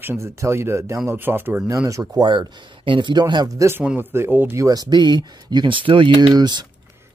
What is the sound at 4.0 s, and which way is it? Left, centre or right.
Speech, right.